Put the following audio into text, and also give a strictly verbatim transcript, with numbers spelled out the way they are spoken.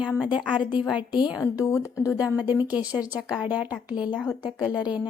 यामध्ये अर्धी वाटी दूध, दुधामध्ये मी केशरच्या काड्या टाकलेल्या होत्या कलर येण्या.